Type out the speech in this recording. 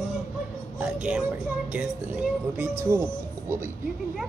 A game where you guess the name will be two will be.